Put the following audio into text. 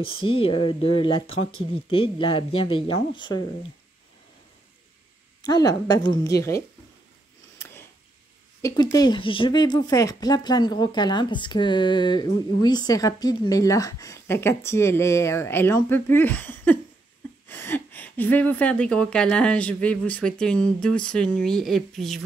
Aussi de la tranquillité, de la bienveillance. Voilà, bah vous me direz. Écoutez, je vais vous faire plein plein de gros câlins parce que oui, c'est rapide, mais là, la Cathy, elle en peut plus. Je vais vous faire des gros câlins, je vais vous souhaiter une douce nuit et puis je vous